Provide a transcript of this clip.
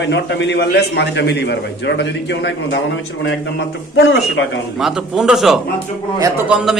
ভাই নটটা মিলিবার লেস, মাদিটা মিলিবার ভাই। জোড়াটা যদি কেউ নাই, কোনো দামাদামি ছিল না, একদম মাত্র 1500 টাকা only। মাত্র 1500? মাত্র 1500। এত কম দামে।